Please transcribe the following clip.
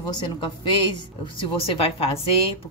Você nunca fez, se você vai fazer.